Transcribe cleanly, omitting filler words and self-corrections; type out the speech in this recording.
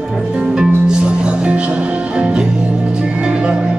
Zlatna mreža njenog tila.